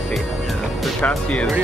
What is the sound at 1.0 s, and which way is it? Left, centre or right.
Speech, left.